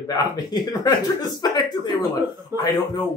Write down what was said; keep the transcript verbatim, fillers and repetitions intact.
About me in retrospect. They were like, I don't know.